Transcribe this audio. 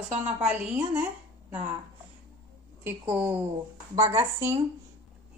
Só na palhinha, né? Ficou bagacinho.